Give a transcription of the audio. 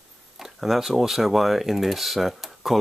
And that's also why in this